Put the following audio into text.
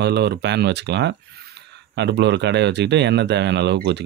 முதல்ல ஒரு பேன் வச்சுக்கலாம். அடுப்பில் ஒரு கடையை வச்சுக்கிட்டு எண்ணெய் தேவையான அளவுக்கு ஊற்றிக்கலாம்.